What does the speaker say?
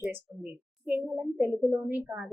చేసుకుంది. కేవలం తెలుగులోనే కాదు.